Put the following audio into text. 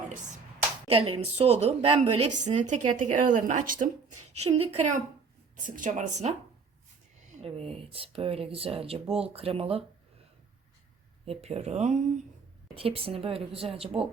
Eklerlerimiz soğudu. Ben böyle hepsini teker teker aralarını açtım. Şimdi krema sıkacağım arasına. Evet, böyle güzelce bol kremalı yapıyorum. Hepsini böyle güzelce bol.